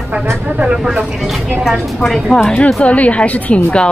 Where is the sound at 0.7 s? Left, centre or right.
Centre.